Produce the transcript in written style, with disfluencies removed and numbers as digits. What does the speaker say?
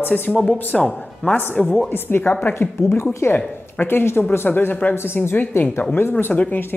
Ser sim uma boa opção, mas eu vou explicar para que público que é. Aqui a gente tem um processador Snapdragon 680, o mesmo processador que a gente tem.